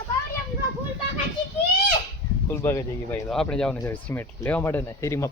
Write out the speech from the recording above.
ફૂલબાગ જઈ ભાઈ. તો આપણે જવાનું છે સિમેન્ટ લેવા માટે ને શેરીમાં.